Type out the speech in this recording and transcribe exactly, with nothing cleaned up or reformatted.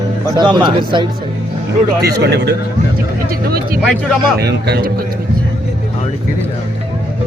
Sir, కొంచెం మీరు side side. తీసుకోండి ఇప్పుడు. నేను కనబ- ఆవిడకి.